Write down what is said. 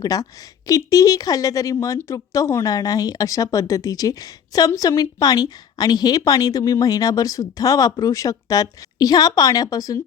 कितीही खाल्लं तरी मन तृप्त होणार नाही अशा पद्धतीचे चमचमीत पाणी. आणि हे पाणी तुम्ही महिनाभरसुद्धा वापरू शकतात. ह्या पाण्यापासून.